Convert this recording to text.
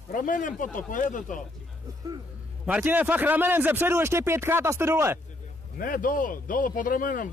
Ramenem potom, pojede to. Martine, fakt ramenem zepředu, ještě pětkrát a jste dole. Ne, dole, dole pod ramenem.